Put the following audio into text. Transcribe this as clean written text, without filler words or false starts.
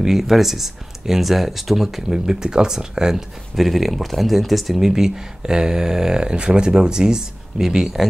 Maybe varices in the stomach, maybe peptic ulcer, and very very important. And the intestine may be inflammatory bowel disease, maybe.